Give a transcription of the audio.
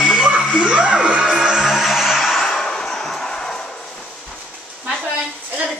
What moves? My turn. I got a